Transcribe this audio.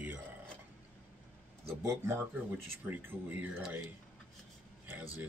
The bookmarker, which is pretty cool here. How he has